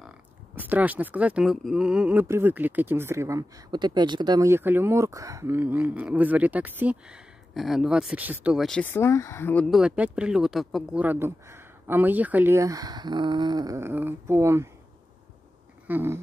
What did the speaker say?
Страшно сказать, но мы привыкли к этим взрывам. Вот опять же, когда мы ехали в морг, вызвали такси 26 числа, вот было 5 прилетов по городу, а мы ехали по